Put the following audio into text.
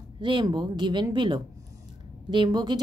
rainbow given below. Rainbow के जो